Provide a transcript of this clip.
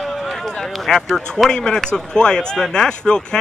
After 20 minutes of play, it's the Nashville